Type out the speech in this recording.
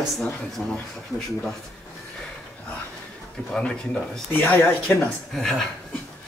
Ne? Das hab ich mir schon gedacht. Ja, gebrannte Kinder, weißt du? Ja, ich kenne das. Ja.